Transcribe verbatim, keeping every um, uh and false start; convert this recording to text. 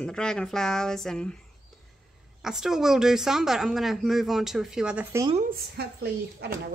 And the dragon flowers, and I still will do some, but I'm gonna move on to a few other things. Hopefully, I don't know.